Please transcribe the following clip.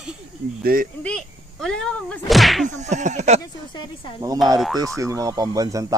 Hindi. Hindi. Wala naman pambansang tao. Sasampalin kita dyan si Jose Rizal. Mga marites, yun yung mga pambansang tao.